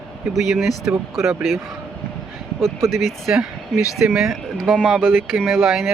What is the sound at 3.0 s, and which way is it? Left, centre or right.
Speech, centre.